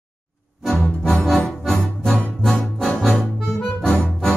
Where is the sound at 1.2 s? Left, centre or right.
Centre.